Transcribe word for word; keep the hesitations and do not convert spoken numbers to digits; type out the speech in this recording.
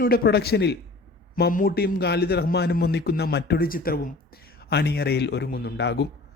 പ്രൊഡക്ഷനിൽ മമ്മൂട്ടിയും ഖാലിദ് റഹ്മാനും ഒന്നിക്കുന്ന മറ്റൊരു ചിത്രവും അണിയറയിൽ ഒരുങ്ങുന്നുണ്ടാകും.